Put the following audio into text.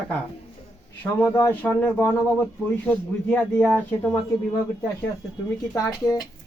টাকা সমদয় স্বর্ণের গহনা বাবদ পরিশোধ বুঝিয়া দিয়া সে তোমাকে বিবাহ করতে আসিয়াছে, তুমি কি তাহাকে?